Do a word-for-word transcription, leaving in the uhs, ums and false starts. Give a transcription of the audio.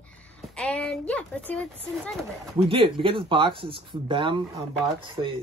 And yeah, let's see what's inside of it. We did. We got this box. It's the B A M um, box. They